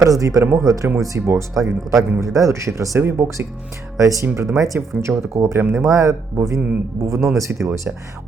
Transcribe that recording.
Тепер за дві перемоги отримую цей бокс. Так він виглядає, до речі, красивий боксик. Сім предметів, нічого такого прям немає, бо воно не світилося.